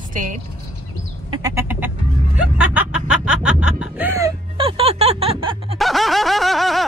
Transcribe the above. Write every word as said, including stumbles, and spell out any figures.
State.